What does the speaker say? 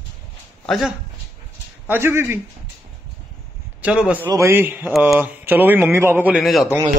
आजा आजा बेबी, चलो बस। चलो भाई मम्मी पापा को लेने जाता हूँ मैं।